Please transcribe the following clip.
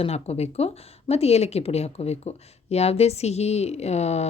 ಹಾಕ್ಕೋಬೇಕು ಮತ್ತು ಏಲಕ್ಕಿ ಪುಡಿ ಹಾಕ್ಕೋಬೇಕು. ಯಾವುದೇ ಸಿಹಿ.